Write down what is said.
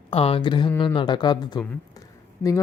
ആഗ്രഹങ്ങൾ നടക്കാത്തതും നിങ്ങൾ.